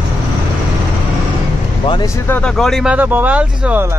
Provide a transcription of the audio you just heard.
भनेपछि त उता गढीमा त बवाल चिसो होला।